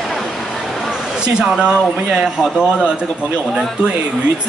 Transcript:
现场呢，我们也好多的这个朋友呢，对于自。